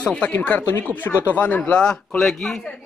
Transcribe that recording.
Są w takim kartoniku przygotowanym dla kolegi.